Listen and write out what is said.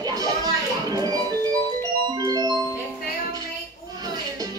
Solo a él. Este es Mate 1 y el